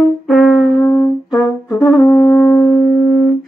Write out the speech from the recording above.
(no speech)